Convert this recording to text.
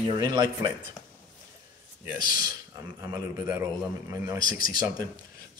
You're in like Flint. Yes, I'm a little bit that old. I'm in my 60-something.